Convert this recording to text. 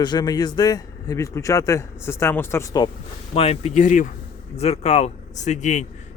Режими їзди і відключати систему старт-стоп. Маємо підігрів дзеркал, сидінь.